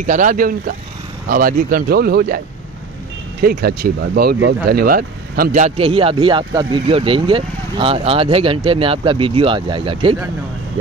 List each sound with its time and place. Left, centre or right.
0.0 s speech: right
3.4 s a man's voice: right; by 10.1 s centre